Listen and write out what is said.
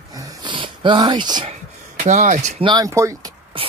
Right, 9.